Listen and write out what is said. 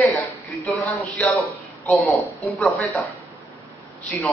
Cristo no es anunciado como un profeta, sino